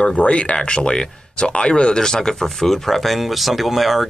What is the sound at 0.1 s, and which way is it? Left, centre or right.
Speech, left.